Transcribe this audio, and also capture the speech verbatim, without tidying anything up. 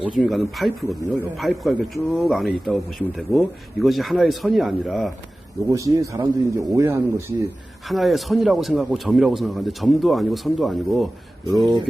오줌이 가는 파이프거든요. 이 파이프가 이렇게 쭉 안에 있다고 보시면 되고, 이것이 하나의 선이 아니라 이것이 사람들이 이제 오해하는 것이 하나의 선이라고 생각하고 점이라고 생각하는데 점도 아니고 선도 아니고 이렇게.